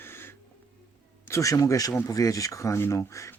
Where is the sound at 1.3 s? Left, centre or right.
Left.